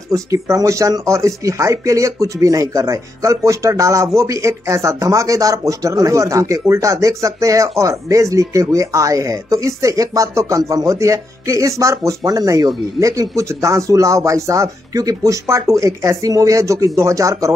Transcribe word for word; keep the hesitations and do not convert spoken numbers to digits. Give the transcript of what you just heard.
उसकी प्रमोशन और इसकी हाइप के लिए कुछ भी नहीं कर रहे। कल पोस्टर डाला, वो भी एक ऐसा धमाकेदार पोस्टर नहीं था। अर्जुन के उल्टा देख सकते हैं और डेज लिखे हुए आए हैं। तो इससे एक बात तो कंफर्म होती है कि इस बार पोस्टपोन्ड नहीं होगी। लेकिन कुछ धांसू लाओ भाई साहब, क्योंकि पुष्पा टू एक ऐसी मूवी है जो कि दो हज़ार करोड़।